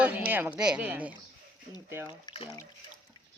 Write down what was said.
แม่บักแดงนี่ แต๋ว แต๋ว